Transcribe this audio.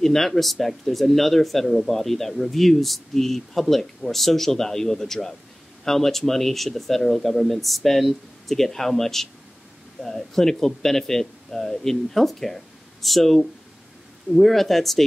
In that respect, there's another federal body that reviews the public or social value of a drug. How much money should the federal government spend to get how much clinical benefit in healthcare? So we're at that stage.